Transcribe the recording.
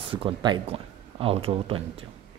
食管带管，澳洲断脚。